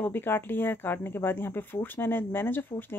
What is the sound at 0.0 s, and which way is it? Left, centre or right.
Speech, left.